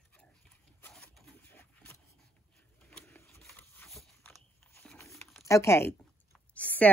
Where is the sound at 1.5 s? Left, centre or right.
Left.